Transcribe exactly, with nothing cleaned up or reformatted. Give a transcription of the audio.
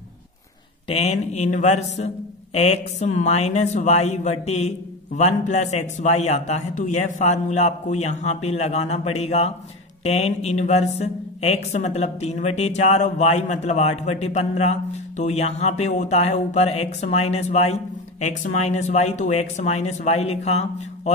Tan inverse x minus y बटे one plus x Y आता है। तो यह फार्मूला आपको यहाँ पे लगाना पड़ेगा। Tan inverse x मतलब तीन बटे चार और वाई मतलब आठ बटे पंद्रह, तो यहाँ पे होता है ऊपर x minus y, x minus y, तो x minus Y लिखा और।